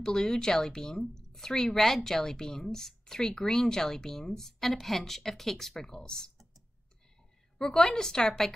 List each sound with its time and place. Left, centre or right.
0.0 s speech: centre
7.5 s speech: centre